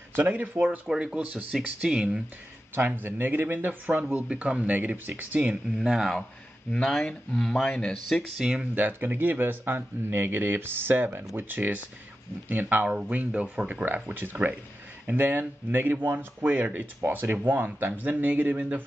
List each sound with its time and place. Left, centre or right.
0.7 s speech: centre
1.5 s speech: centre
2.7 s speech: right
5.8 s speech: centre
7.9 s speech: centre
8.7 s speech: right